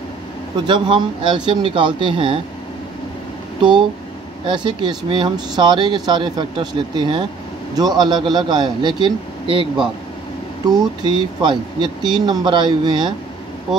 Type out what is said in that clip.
तो जब हम एलसीएम निकालते हैं तो ऐसे केस में हम सारे के सारे फैक्टर्स लेते हैं जो अलग अलग आए हैं, लेकिन एक बार 2 3 5 ये तीन नंबर आए हुए हैं। और।